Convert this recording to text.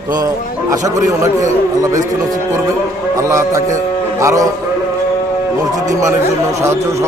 তো আশা করি ওনাকে আল্লাহ বেহেশত নসিব করবে, আল্লাহ তাকে আরও মসজিদ নির্মাণের জন্য সাহায্য।